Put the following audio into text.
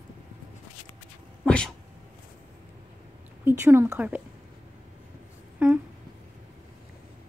Marshall, we chewing on the carpet? Hmm?